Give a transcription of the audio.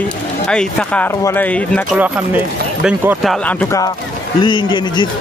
Ay saxaar wala nag loo xam ne dañ koo taal. En tout cas lii ngeen di gis.